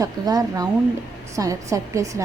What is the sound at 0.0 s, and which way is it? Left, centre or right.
Speech, centre.